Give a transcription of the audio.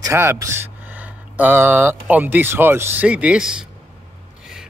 Tabs on this hose. See this?